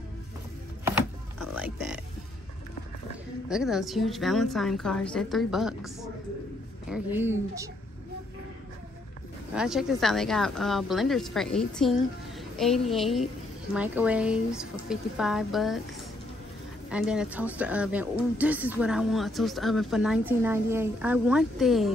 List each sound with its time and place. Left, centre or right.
0.9 s a sound: left
1.6 s speech: centre
3.4 s speech: centre
6.9 s speech: centre
9.5 s speech: centre
16.9 s speech: centre